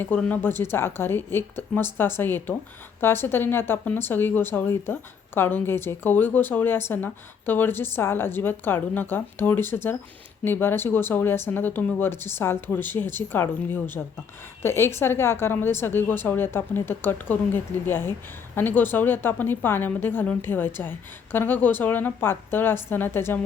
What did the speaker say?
जेणेकरून भजीचा आकारही एक मस्त असा येतो. तर अशा तऱ्हेने आता आपण सगळी गोसावळी इथं काढून घ्यायची आहे. कवळी गोसावळी असेल ना तर वरची साल अजिबात काढू नका. थोडीशी जर निबाराची गोसावळी असेल ना तर तुम्ही वरची साल थोडीशी ह्याची काढून घेऊ शकता. तर एकसारख्या आकारामध्ये सगळी गोसावळी आता आपण इथं कट करून घेतलेली आहे आणि गोसावळी आता आपण ही पाण्यामध्ये घालून ठेवायची आहे, कारण का गोसावळ्यांना पातळ असताना त्याच्यामुळे.